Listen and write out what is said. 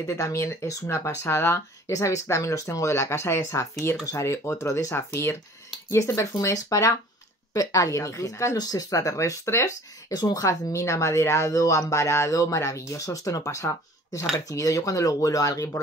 Este también es una pasada. Ya sabéis que también los tengo de la casa de Saphir, que os haré otro de Saphir. Y este perfume es para alienígenas. Los extraterrestres. Es un jazmín amaderado, ambarado, maravilloso. Esto no pasa desapercibido. Yo cuando lo huelo a alguien por